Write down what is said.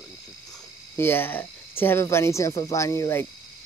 Yeah. To have a bunny jump up on you, like.